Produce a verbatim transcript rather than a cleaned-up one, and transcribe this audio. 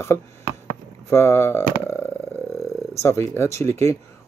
ف صافي، هادشي اللي كاين.